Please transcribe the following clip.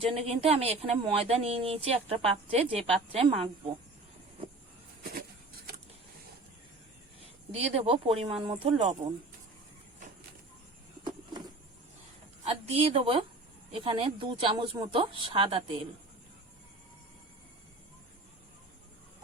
জন্য কিন্তু আমি এখানে ময়দা নিয়ে নিয়েছি একটা পাত্রে, যে পাত্রে মাখবো। দিয়ে দেবো পরিমাণ মতো লবণ, আর দিয়ে দেবো এখানে 2 চামচ মতো সাদা তেল।